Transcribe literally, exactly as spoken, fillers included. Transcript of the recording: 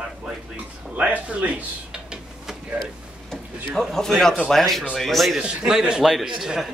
Mike Blakely's last release. Got it. Is your Ho- Hopefully not the last release. Latest, latest, Latest.